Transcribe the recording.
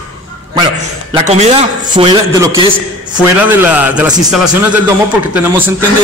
Bueno, la comida fuera de lo que es fuera de las instalaciones del domo, porque tenemos entendido.